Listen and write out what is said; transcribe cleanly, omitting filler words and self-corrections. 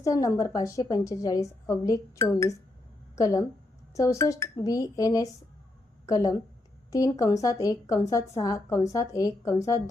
number 545/24, कलम 64 BNS, कलम 3(1) (6) (1)